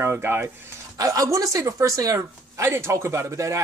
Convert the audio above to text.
Guy. I want to say the first thing I didn't talk about it, but that I